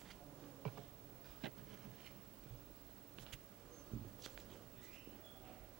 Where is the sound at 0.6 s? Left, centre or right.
Centre.